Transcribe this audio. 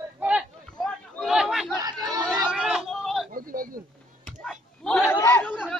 हजुर हजुर।